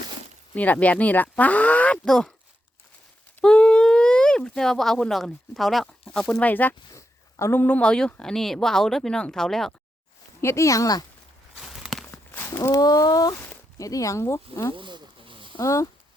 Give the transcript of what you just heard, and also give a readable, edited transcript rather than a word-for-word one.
นี่ละแบบนี้ละป๊าดตัว ปื้ยแต่ว่าบ่เอาพุ่นดอกนี่มันเฒ่าแล้ว เอาพุ่นไว้ซะ เอานุ่มๆเอาอยู่ อันนี้บ่เอาเด้อพี่น้องเฒ่าแล้ว เฮ็ดอีหยังล่ะ โอ้ เฮ็ดอีหยังบุเออ เออ